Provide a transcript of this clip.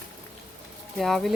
രാവിലെ.